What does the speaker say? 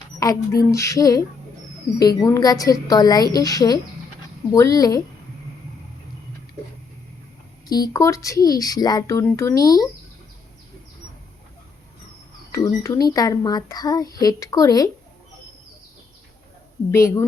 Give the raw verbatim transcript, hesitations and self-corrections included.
একদিন সে বেগুন গাছের তলায় এসে বললে, কি করছিস লা টুনটুনি? টুনটুনি তার মাথা হেঁট করে বেগুন।